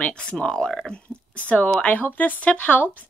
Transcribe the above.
Smaller. So I hope this tip helps.